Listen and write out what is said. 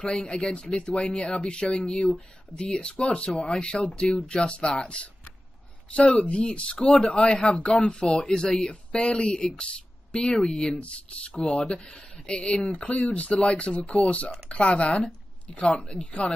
Playing against Lithuania, and I'll be showing you the squad, so I shall do just that. So the squad I have gone for is a fairly experienced squad. It includes the likes of course, Klavan. You can't